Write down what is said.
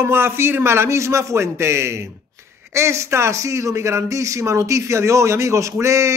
Como afirma la misma fuente. Esta ha sido mi grandísima noticia de hoy, amigos culés.